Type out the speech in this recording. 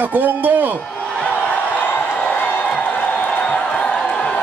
Kongo.